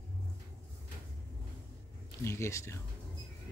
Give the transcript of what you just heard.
Ini guys tuh.